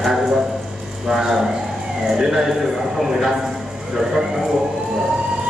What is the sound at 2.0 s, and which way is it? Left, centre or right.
Police car, centre.